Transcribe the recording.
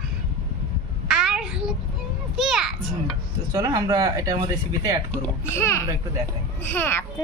আর হলো পেঁয়াজ। তো চলো আমরা এটা আমার রেসিপিতে অ্যাড করব। আমরা একটু দেখাই। হ্যাঁ।